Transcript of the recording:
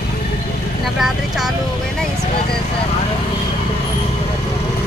नवरात्रि चालू हो गई ना, इस वजह से।